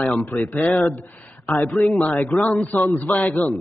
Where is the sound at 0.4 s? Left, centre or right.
Left.